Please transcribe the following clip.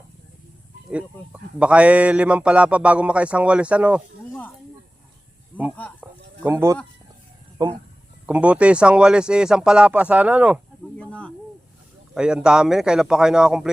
Baka eh, limang palapa bago makaisang walis ano. Kung buti isang walis eh, isang palapa sana no. Yan na. Ay, ang dami. Kailan pa kayo nakakomplete?